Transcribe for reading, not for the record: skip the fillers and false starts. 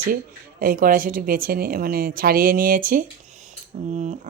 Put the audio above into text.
এই কড়াইশুঁটি বেছে নিয়ে মানে ছাড়িয়ে নিয়েছি।